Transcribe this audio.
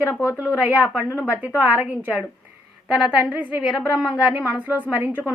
పోతులూరయ్య ఆ పండును భక్తితో ఆరగించాడు. తన తండ్రి శ్రీ వీరబ్రహ్మం గారిని మనసులో స్మరించుకున్నాడు.